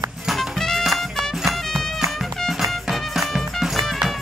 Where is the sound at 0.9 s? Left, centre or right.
Centre.